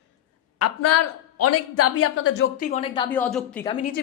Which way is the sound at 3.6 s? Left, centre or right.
Centre.